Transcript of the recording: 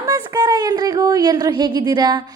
ನಮಸ್ಕಾರ ಎಲ್ರಿಗೂ, ಎಲ್ಲರೂ ಹೇಗಿದ್ದೀರಾ?